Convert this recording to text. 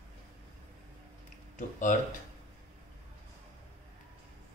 To earth.